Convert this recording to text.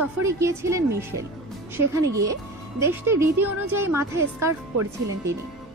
সফরে গিয়েছিলেন মিশেল। সেখানে গিয়ে দেশটির রীতি অনুযায়ী মাথায় স্কার্ফ পরেছিলেন তিনি।